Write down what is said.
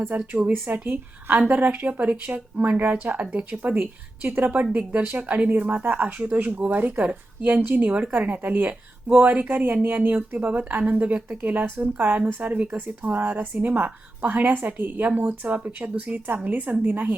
2024साठी आंतरराष्ट्रीय परीक्षक मंडळाच्या अध्यक्षपदी चित्रपट दिग्दर्शक आणि निर्माता आशुतोष गोवारीकर यांची निवड करण्यात आली आहे. गोवारीकर यांनी या नियुक्तीबाबत आनंद व्यक्त केला असून काळानुसार विकसित होणारा सिनेमा पाहण्यासाठी या महोत्सवापेक्षा दुसरी चांगली संधी नाही.